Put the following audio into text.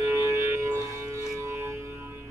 (no speech)